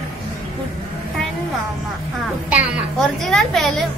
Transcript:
കുട്ടൻ mama. Original പേര്.